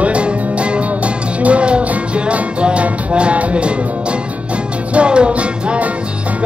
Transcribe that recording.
She wears jet black high heels. Those nights.